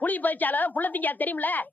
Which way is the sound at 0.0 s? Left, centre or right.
Left.